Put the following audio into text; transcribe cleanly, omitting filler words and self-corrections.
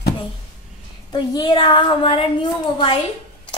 नहीं, तो ये रहा हमारा न्यू मोबाइल।